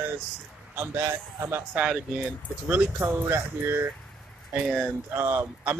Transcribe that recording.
I'm back. I'm outside again. It's really cold out here, and I'm